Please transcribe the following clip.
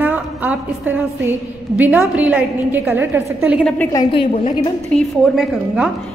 आप इस तरह से बिना प्री लाइटनिंग के कलर कर सकते हो, लेकिन अपने क्लाइंट को ये बोलना कि मैम 3-4 मैं करूँगा।